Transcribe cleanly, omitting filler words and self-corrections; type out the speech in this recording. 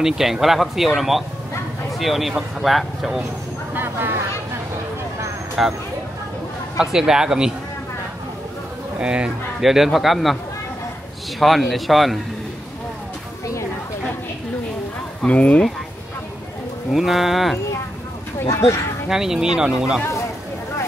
นี่แกงพะละผักเสี้ยวนะเหมาะ ผักเสี้ยวนี่ผักละชะอม ครับ ผักเสียกดาก็มี เดี๋ยวเดินพอกำเนาะ ช่อน ไอ้ช่อน หนู หนูนา หนูปุ๊ก งานนี้ยังมีเนาะ หนูเนาะ